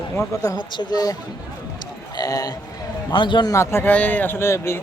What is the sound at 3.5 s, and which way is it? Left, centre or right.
Speech, left.